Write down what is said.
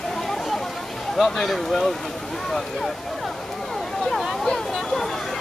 I'm not doing it with Wills, but you can't do it.